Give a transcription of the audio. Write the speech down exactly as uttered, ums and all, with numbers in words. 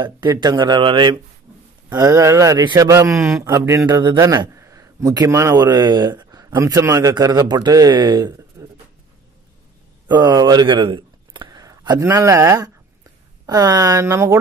தீர்த்தங்கரர் வரை அதெல்லாம் ரிஷபம் அப்படின்றது தானே முக்கியமான ஒரு அம்சமாக கருதப்பட்டு வருகிறது. அதனால நம்ம கூட.